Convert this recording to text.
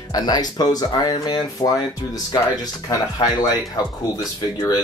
A nice pose of Iron Man flying through the sky just to kind of highlight how cool this figure is.